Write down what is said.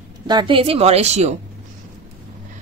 Dardesi Moratio.